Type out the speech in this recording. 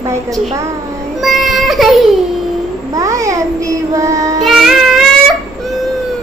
Bye कर, bye bye everyone.